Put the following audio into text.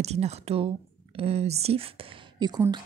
غادي ناخدو الزيف يكون.